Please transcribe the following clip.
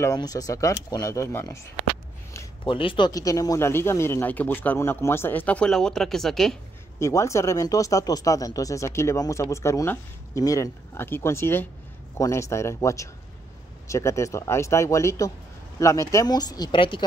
La vamos a sacar con las dos manos. Pues listo, aquí tenemos la liga. Miren, hay que buscar una como esta. Esta fue la otra que saqué. Igual se reventó, está tostada. Entonces aquí le vamos a buscar una. Y miren, aquí coincide con esta, era guacha. Chécate esto, ahí está igualito. La metemos y prácticamente.